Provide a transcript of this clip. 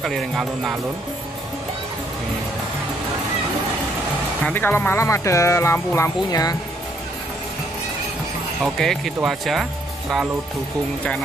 Keliling alun-alun. Nanti kalau malam ada lampu-lampunya. Oke, gitu aja. Selalu dukung channel.